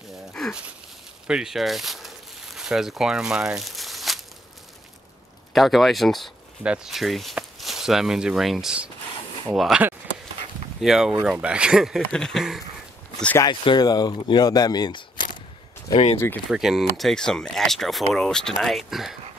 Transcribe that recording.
Yeah. Pretty sure. Because according to my calculations, that's a tree. So that means it rains a lot. Yo, we're going back. The sky's clear though. You know what that means? That means we can freaking take some astrophotos tonight.